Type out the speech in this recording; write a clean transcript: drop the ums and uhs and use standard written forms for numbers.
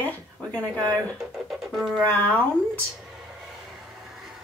We're going to go round.